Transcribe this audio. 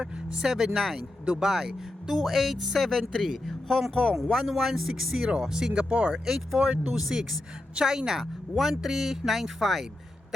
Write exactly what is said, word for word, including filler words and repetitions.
seven nine, Dubai two eight seven three, Hong Kong one one six zero, Singapore eight four two six, China one three nine five.